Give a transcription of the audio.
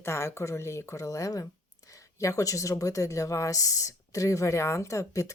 Вітаю, королі і королеви. Я хочу зробити для вас три варіанти. Під